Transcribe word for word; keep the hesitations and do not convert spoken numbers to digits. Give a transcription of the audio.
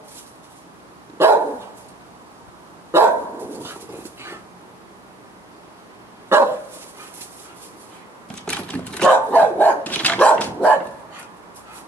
(no speech)